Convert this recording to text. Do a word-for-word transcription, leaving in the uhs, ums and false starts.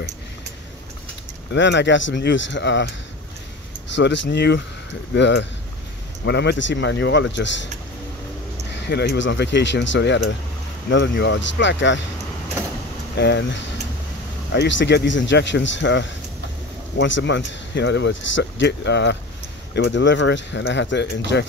And then I got some news. Uh, so this new, the when I went to see my neurologist, you know, he was on vacation, so they had a, another neurologist, black guy. And I used to get these injections uh, once a month. You know, they would get, uh, they would deliver it, and I had to inject.